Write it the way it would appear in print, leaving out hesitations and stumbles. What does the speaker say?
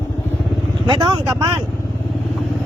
ไม่ต้องกลับบ้าน